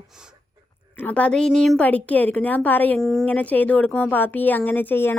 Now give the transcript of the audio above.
അപ്പോൾ അത് ഇനിയും പഠിക്കുകയായിരിക്കും. ഞാൻ പറയും ഇങ്ങനെ ചെയ്ത് കൊടുക്കുമ്പോൾ പാപ്പി അങ്ങനെ ചെയ്യണം.